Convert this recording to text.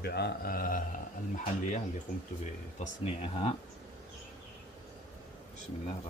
المحلية اللي قمت بتصنيعها. بسم الله.